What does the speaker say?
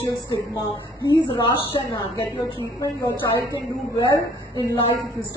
Stigma. Please rush and get your treatment. Your child can do well in life if you start.